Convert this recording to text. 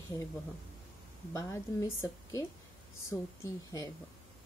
है वह, बाद में सबके सोती है वह।